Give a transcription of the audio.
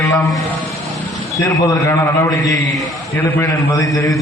எல்லாம் தீர்ப்பதற்கான நடவடிக்கை எடுப்பேன் என்பதை தெரிவித்துக்.